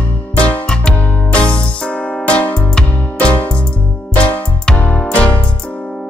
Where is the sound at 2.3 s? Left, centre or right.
Left.